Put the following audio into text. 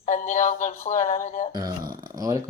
എന്തിനാ ഗൾഫ് കാണാൻ വരിക? ആ, ഓലക്ക്.